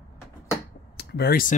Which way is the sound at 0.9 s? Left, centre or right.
Left.